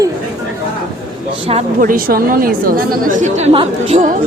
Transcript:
7 ভরি স্বর্ণ নিয়েছ মাত্র।